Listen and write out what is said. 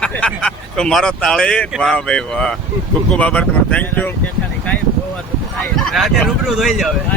તો મારો તાળી. વાહ ભાઈ વાહ, ખૂબ ખૂબ આભાર તમારો, thank you. રાતે રૂબરૂ જોઈ જાવ.